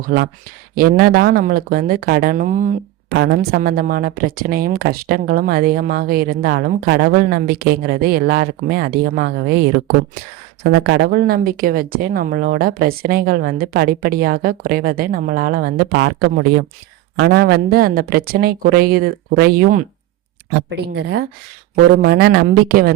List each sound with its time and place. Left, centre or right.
0.0 s speech: right
3.1 s speech: right
10.6 s speech: right